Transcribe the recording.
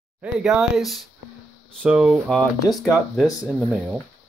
Hey guys! So, just got this in the mail.